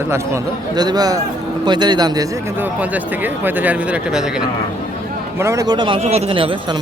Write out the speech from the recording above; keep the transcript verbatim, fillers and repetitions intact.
Last পর্যন্ত যদি বা পঁয়তাল্লিশ দাম দিয়েছে, কিন্তু পঞ্চাশ থেকে পঁয়তাল্লিশ এর ভিতরে একটা বেচা কিনা। মোটামুটি গরুটা মাংস কতখানি হবে? সালাম।